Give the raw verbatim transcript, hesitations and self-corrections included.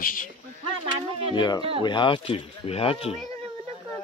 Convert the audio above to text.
Yeah, we have to. We have to.